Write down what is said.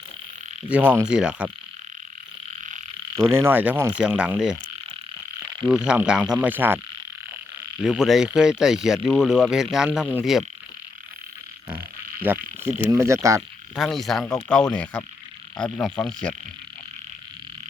สิฮ้องจั่งซี้แหละครับ ตัวน้อยๆ แต่ฮ้องเสียงดังเด้ อยู่ท่ามกลางธรรมชาติ หรือผู้ใดเคยไต่เขียดอยู่ หรือว่าไปเฮ็ดงานทางกรุงเทพฯ อยากคิดเห็นบรรยากาศทางอีสานเก่าๆ เนี่ยครับ พาพี่น้องฟังเขียด